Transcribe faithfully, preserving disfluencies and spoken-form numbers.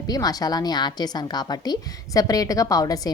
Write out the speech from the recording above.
మసాలాని యాడ్ చేశాను కాబట్టి సెపరేట్గా పౌడర్స్.